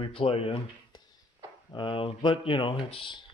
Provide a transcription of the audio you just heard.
We play in. But you know, it's